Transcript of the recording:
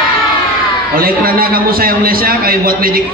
Oleh kerana kamu sayang Malaysia, kami buat magic.